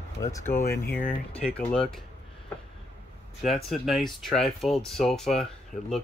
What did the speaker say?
Let's go in here, take a look. That's a nice trifold sofa. It looks